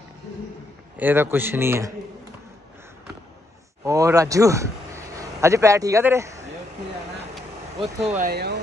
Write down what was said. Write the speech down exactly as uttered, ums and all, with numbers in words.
ये तो कुछ नहीं है। ओ राजू अज पैर ठीक है तेरे? उत्थों आए।